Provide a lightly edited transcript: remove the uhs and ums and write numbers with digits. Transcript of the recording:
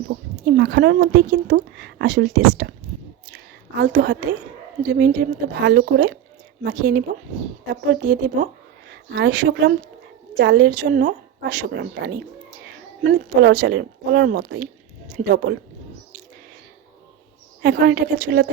এই মাখানোর মধ্যেই কিন্তু আসল টেস্টটা। আলতো হাতে 2 মিনিটের মতো ভালো করে মাখিয়ে নেব। তারপর দিয়ে দেব 250 গ্রাম চালের জন্য 500 গ্রাম পানি, মানে পোলাও চালের পোলাওর মতোই ডবল। এখন এটাকে চুলাতে।